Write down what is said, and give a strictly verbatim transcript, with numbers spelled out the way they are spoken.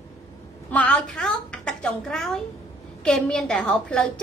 មកឲ្យថោកអាទឹកចុងក្រោយគេមានតែរកផ្លូវ។